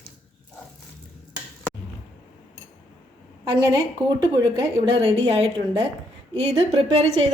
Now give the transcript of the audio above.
അങ്ങനെ കൂട്ടുപുഴുക്ക് ഇവിടെ റെഡി ആയിട്ടുണ്ട്. ഇത് പ്രിപ്പയർ ചെയ്ത്.